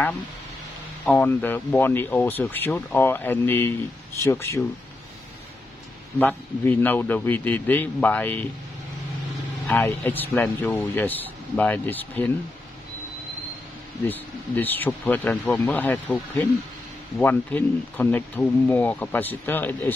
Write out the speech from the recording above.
On the Borneo circuit or any circuit, but we know the VDD by I explain you, yes, by this pin. This super transformer has two pin. One pin connect to more capacitor. It is